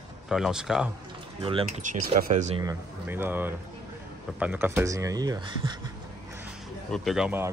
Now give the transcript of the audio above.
Pra olhar os carros. E eu lembro que tinha esse cafezinho, mano. Bem da hora. Meu pai no cafezinho aí, ó. Vou pegar uma água.